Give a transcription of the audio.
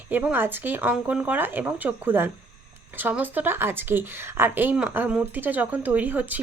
এবং আজকেই অঙ্কন করা এবং চক্ষুদান, সমস্তটা আজকেই। আর এই মূর্তিটা যখন তৈরি হচ্ছিল।